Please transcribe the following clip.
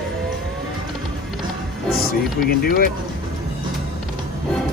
Let's see if we can do it.